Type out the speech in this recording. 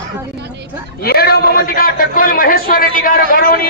ఏడవ బహుమతిగా టక్కోలి మహేశ్వర్ రెడ్డి గారు గౌరవనీయ.